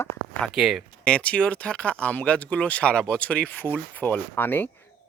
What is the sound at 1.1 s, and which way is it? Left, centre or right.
Speech, centre.